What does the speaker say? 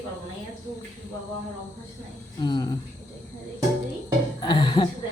পারবো না, এত উঁচু বাবা, আমার অভ্যাস নাই। এটা এখানে রেখে দিই। কিছু।